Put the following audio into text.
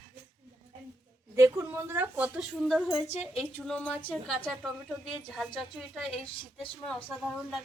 দেখুন বন্ধুরা, কত সুন্দর হয়েছে এই চুনো মাছের কাঁচা টমেটো দিয়ে ঝাল চচ্চড়িটা। এই শীতের সময় অসাধারণ লাগে।